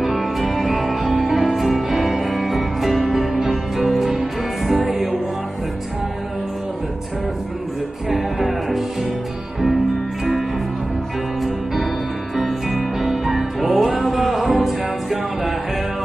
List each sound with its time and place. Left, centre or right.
0.0 s music: centre
8.1 s music: centre
11.4 s music: centre